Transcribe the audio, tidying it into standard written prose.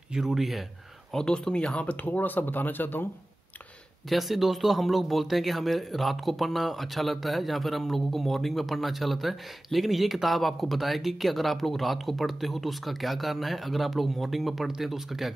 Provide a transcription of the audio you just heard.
ज़रूरी है। और दोस्तों मैं यहाँ पे थोड़ा सा बताना चाहता हूँ, जैसे दोस्तों हम लोग बोलते हैं कि हमें रात को पढ़ना अच्छा लगता है या फिर हम लोगों को मॉर्निंग में पढ़ना अच्छा लगता है, लेकिन ये किताब आपको बताएगी कि अगर आप लोग रात को पढ़ते हो तो उसका क्या कारण है, अगर आप लोग मॉर्निंग में पढ़ते हैं तो उसका क्या।